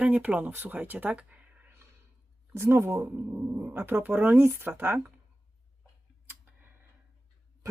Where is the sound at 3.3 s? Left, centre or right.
Right.